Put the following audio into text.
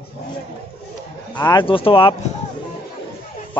आज दोस्तों आप।